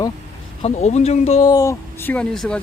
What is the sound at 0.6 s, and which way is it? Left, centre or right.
Speech, left.